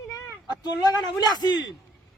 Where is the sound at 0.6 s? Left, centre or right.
Left.